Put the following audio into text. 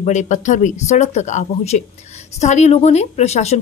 बड़े पत्थर भी सड़क तक आ पहुंचे। स्थानीय लोगों ने प्रशासन।